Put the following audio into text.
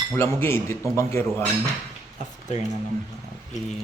Wala mo gi-edit ng bangkerohan. After na lang.